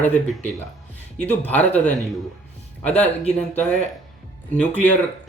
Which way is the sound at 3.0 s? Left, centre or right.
Centre.